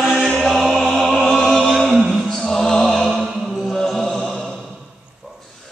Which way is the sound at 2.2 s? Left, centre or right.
Centre.